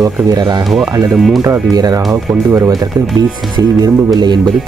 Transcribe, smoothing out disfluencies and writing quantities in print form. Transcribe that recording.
துவக்க வீரராகவோ அல்லது மூன்றாவது வீரராகவோ கொண்டு வருவதற்கு பிசிசிஐ விரும்பவில்லை என்பது.